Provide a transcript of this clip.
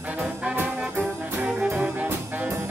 (no speech)